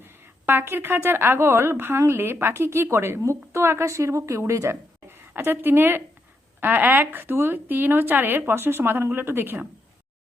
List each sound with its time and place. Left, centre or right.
0.0 s a woman's voice: right
5.0 s a woman's voice: right